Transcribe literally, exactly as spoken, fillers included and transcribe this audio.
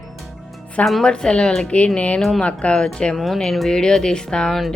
Summer సెలవులకి నేను మా అక్క వచ్చాము. నేను వీడియో తీస్తా ఉంటే.